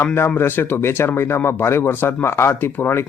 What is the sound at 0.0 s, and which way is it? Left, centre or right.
Speech, left.